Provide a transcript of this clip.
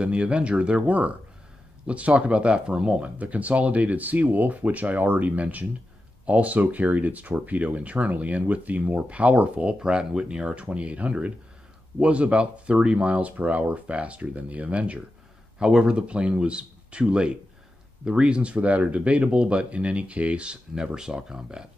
Than the Avenger there were. Let's talk about that for a moment. The Consolidated Seawolf, which I already mentioned, also carried its torpedo internally, and with the more powerful Pratt & Whitney R2800, was about 30 miles per hour faster than the Avenger. However, the plane was too late. The reasons for that are debatable, but in any case, never saw combat.